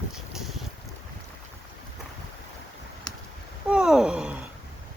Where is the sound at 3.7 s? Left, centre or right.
Centre.